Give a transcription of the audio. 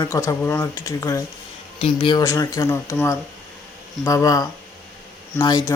কথা বলে, অনেক টিটকারি করে, তুমি বিয়ে বসো না কেন, তোমার বাবা নাই।